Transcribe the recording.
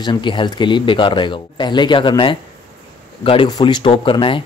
की हेल्थ के लिए बेकार रहेगा वो। पहले क्या करना है, गाड़ी को फुली स्टॉप करना है।